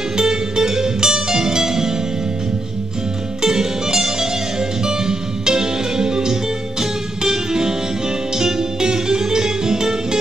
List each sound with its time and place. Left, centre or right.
0.2 s music: right
3.4 s music: right